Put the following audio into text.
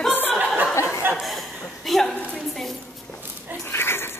Yeah, Queen's name.